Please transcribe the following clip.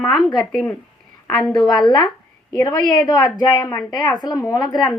మాం గతిం. అందువల్ల 25వ అధ్యాయం అంటే అసలు మూల గ్రంథం.